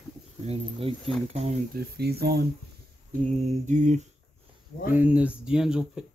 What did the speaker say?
And like and comment if he's on. And do and this D'Angelo.